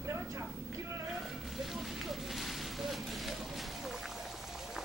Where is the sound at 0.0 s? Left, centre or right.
Right.